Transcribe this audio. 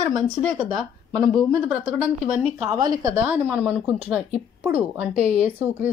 మంచిదే కదా, మనం భూమి మీద బ్రతకడానికి ఇవన్నీ కావాలి కదా అని మనం అనుకుంటున్నాం. ఇప్పుడు అంటే యేసుక్రీస్తు.